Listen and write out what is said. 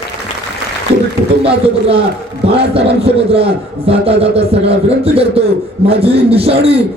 तुम्ही कुटुंबासोबत राहा, बाळासाहेबांसोबत राहा. जाता जाता सगळ्या विनंती करतो, माझी निशाणी.